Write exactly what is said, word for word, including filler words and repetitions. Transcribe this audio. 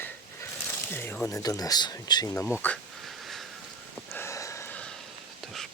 Я його не донесу, він ще й намок. Тож.